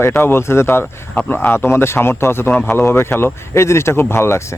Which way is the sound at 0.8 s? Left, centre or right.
Centre.